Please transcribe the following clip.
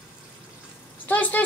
Стой, стой.